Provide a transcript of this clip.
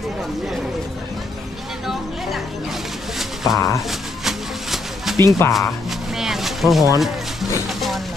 ป่า ปิ้งป่า แม่น ฮ้อน ฮ้อน